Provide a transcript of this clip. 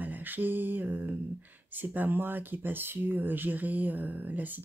Lâché, c'est pas moi qui n'ai pas su gérer la situation.